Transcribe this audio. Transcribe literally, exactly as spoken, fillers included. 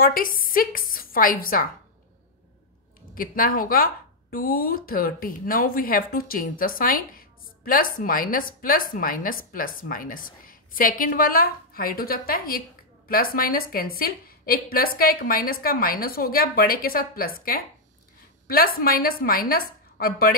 Forty six five जा कितना होगा? Two thirty. Now we have to change the sign, plus minus plus minus plus minus. Second वाला hide हो जाता है, ये plus minus cancel, एक प्लस का एक माइनस का माइनस हो गया, बड़े के साथ प्लस का है, plus minus minus और बड़े।